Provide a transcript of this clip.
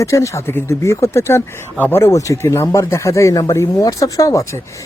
চান, সাথীকে যদি বিয়ে করতে চান, আবারও বলছি একটি নাম্বার দেখা যায়, এই নাম্বার ইমো হোয়াটসঅ্যাপ সব আছে।